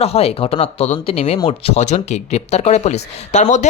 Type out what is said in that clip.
হয়। ঘটনার তদন্তে নেমে মোট 6 জনকে গ্রেপ্তার করে পুলিশ। তার মধ্যে